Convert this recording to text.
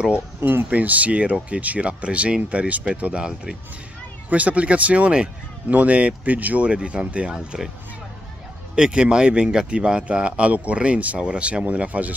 Un pensiero che ci rappresenta rispetto ad altri. Questa applicazione non è peggiore di tante altre e che mai venga attivata all'occorrenza. Ora siamo nella fase.